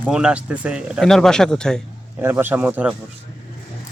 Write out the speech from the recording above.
বোন আসতেছে। এটা এনার বাসা কোথায়? এনার বাসা মথুরাপুর।